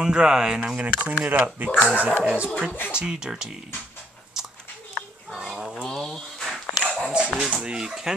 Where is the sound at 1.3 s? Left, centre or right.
Right.